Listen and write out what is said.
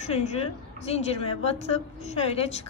Üçüncü zincirime batıp şöyle çıkarıyorum.